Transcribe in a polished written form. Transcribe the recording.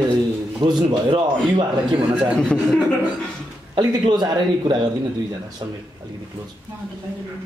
रोज्नुभयो र युवाहरूलाई के भन्न चाहनुहुन्छ? अलिकति क्लोज आएर नि कुरा गरिदिनु दुईजना सँगै, अलिकति क्लोज।